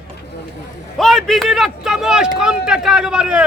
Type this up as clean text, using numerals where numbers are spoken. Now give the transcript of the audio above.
ওই বিনি রক্ত মোষ কম টাকা একবারে।